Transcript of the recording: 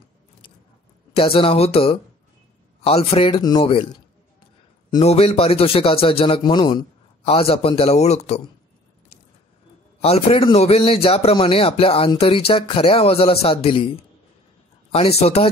त्याचं नाव होतं Alfred Nobel. Nobel पारितोषिकाचा जनक म्हणून आज आपण त्याला ओळखतो. अल्फ्रेड नोबेलने ज्याप्रमाणे आपल्या अंतरीच्या खऱ्या आवाजाला साथ दिली आणि स्वतः.